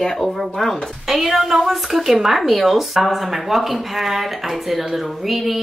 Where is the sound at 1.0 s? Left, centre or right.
Centre.